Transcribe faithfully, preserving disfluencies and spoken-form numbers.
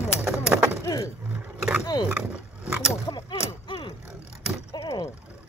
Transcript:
Come on, come on. Mm, mm. Come on, come on. Mm, mm, mm.